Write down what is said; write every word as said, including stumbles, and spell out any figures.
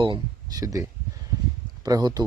Сюди. Приготував.